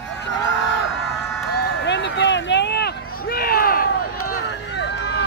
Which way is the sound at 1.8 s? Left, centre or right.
Left.